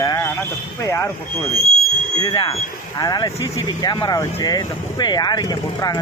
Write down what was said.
ஆனால் இந்த குப்பையை யார் கொட்டுவது? இதுதான். அதனால் சிசிடிவி கேமரா வச்சு இந்த குப்பையை யார் இங்கே கொட்டுறாங்கன்னு.